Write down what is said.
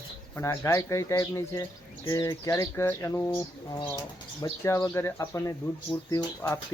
પણ આ ગાય કઈ ટાઈપની છે કે ક્યારેક એનું બચ્ચા વગર આપણને દૂધ પૂરતું આપતી.